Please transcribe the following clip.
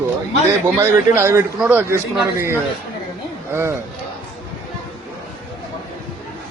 ఇదే బొమ్మది పెట్టి అది పెట్టుకున్నాడు, అది చేసుకున్నాడు. నీ.